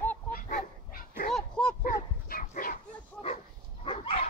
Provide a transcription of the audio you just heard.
Хоп, хоп, хоп. Хоп, хоп, хоп.